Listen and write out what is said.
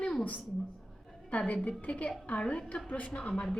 আমি মুসলিম। তাদের দিক থেকে আরও একটা প্রশ্ন আমার দিকে।